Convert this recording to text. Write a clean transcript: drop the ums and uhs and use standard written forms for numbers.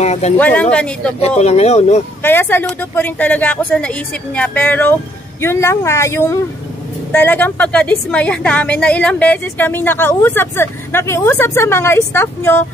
Ganito, no? Walang ganito po. Ito lang ngayon, no? Kaya saludo po rin talaga ako sa naisip niya. Pero yun lang nga, yung talagang pagkadismaya namin na ilang beses kami nakiusap sa mga staff nyo.